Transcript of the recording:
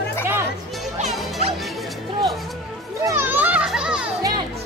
Catch. Throw. Catch.